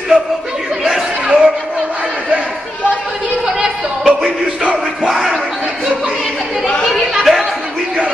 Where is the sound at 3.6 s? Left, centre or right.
Right.